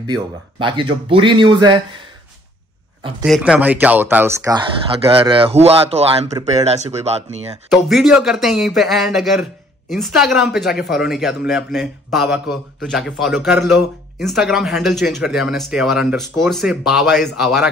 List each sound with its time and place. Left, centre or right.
0.0 s speech: centre
3.3 s speech: centre; by 7.2 s right
7.7 s a man's voice: centre